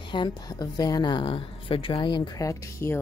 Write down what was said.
Hempvana for dry and cracked heel.